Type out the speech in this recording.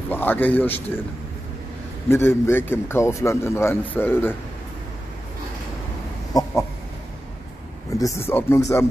Waage hier stehen. Mit dem Weg im Kaufland in Reinfelde. Und das ist das Ordnungsamt.